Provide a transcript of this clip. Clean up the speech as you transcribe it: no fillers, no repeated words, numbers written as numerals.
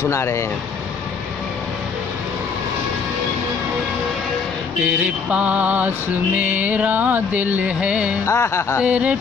सुना रहे हैं। तेरे पास मेरा दिल है, तेरे।